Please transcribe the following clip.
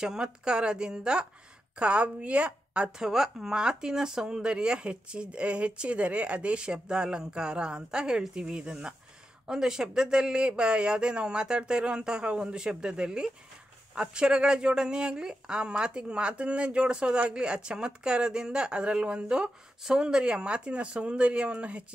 ಚಮತ್ಕಾರದಿಂದ ಕಾವ್ಯ ಅಥವಾ ಮಾತಿನ ಸೌಂದರ್ಯ ಹೆಚ್ಚಿದರೆ ಅದೇ ಶಬ್ದಾಲಂಕಾರ ಅಂತ ಹೇಳ್ತೀವಿ. ಇದನ್ನು ಒಂದು ಶಬ್ದದಲ್ಲಿ ಯಾವುದೇ ನಾವು ಮಾತಾಡ್ತಾ ಇರುವಂತಹ ಒಂದು ಶಬ್ದದಲ್ಲಿ ಅಕ್ಷರಗಳ ಜೋಡಣೆ ಆಗಲಿ, ಆ ಮಾತಿಗೆ ಮಾತನ್ನೇ ಜೋಡಿಸೋದಾಗಲಿ, ಆ ಚಮತ್ಕಾರದಿಂದ ಅದರಲ್ಲಿ ಒಂದು ಸೌಂದರ್ಯ, ಮಾತಿನ ಸೌಂದರ್ಯವನ್ನು.